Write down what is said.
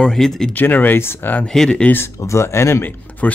More heat it generates, and heat is the enemy. For